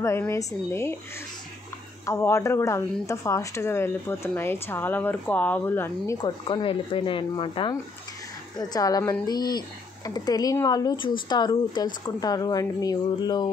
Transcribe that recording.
భయం వేసింది. ఆ వాటర్ కూడా అంత ఫాస్ట్గా వెళ్ళిపోతున్నాయి. చాలా వరకు ఆవులు అన్నీ కొట్టుకొని వెళ్ళిపోయినాయి అన్నమాట. చాలామంది అంటే తెలియని వాళ్ళు చూస్తారు, తెలుసుకుంటారు. అండ్ మీ ఊర్లో.